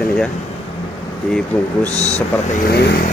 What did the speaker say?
Ini ya, dibungkus seperti ini.